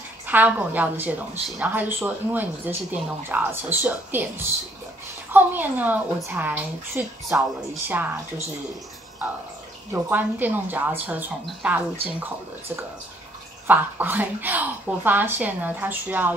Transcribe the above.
他要跟我要这些东西，然后他就说，因为你这是电动脚踏车，是有电池的。后面呢，我才去找了一下，就是有关电动脚踏车从大陆进口的这个法规，我发现呢，它需要。